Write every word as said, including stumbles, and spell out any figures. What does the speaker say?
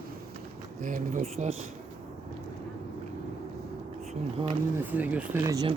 Değerli dostlar, son halini de size göstereceğim.